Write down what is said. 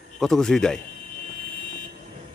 কত কিছুই দেয়।